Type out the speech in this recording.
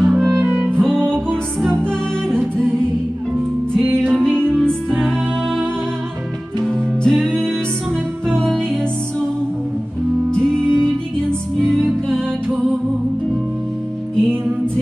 Vågor ska bära dig till min strand. Du som är böljesång, dyningens mjuka gång. In.